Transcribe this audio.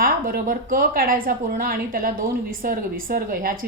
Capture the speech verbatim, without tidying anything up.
बरोबर क काढायचा पूर्ण आणि त्याला दोन विसर्ग विसर्ग ह्या.